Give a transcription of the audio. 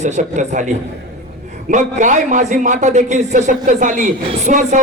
सशक्त झाली. मग काय, माझी माता देखील सशक्त झाली.